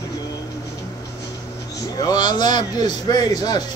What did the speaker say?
You know, I laughed his face. I